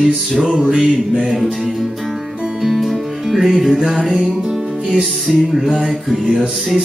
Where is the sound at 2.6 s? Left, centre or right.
Centre.